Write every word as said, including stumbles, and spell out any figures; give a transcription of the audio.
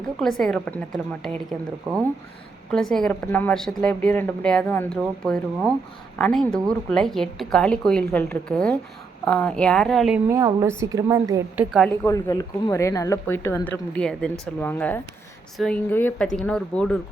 குலசேகரப்பட்டினத்தில் மொட்டை அடிக்க வந்திருக்கோம். குலசேகரப்பட்டினம் வருஷத்தில் எப்படியும் ரெண்டு முறையாவது வந்துடுவோம், போயிடுவோம். ஆனால் இந்த ஊருக்குள்ளே எட்டு காளி கோயில்கள் இருக்குது. யாராலையுமே அவ்வளோ சீக்கிரமாக இந்த எட்டு காளி கோயில்களுக்கும் ஒரே நாளில் போயிட்டு வந்துட முடியாதுன்னு சொல்லுவாங்க. ஸோ இங்கேயே பார்த்திங்கன்னா ஒரு போர்டு இருக்கும்.